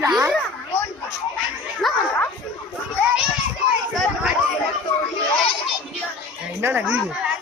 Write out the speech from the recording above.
என்னடா வீடு?